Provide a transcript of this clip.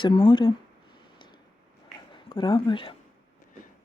Це море, корабль.